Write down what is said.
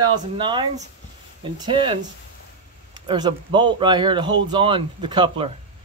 2009s and 10s, there's a bolt right here that holds on the coupler.